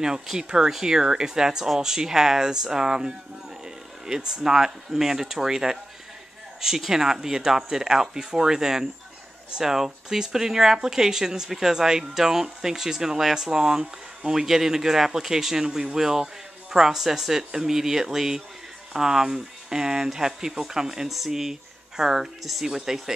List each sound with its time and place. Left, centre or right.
0.0 s speech: centre
6.9 s speech: centre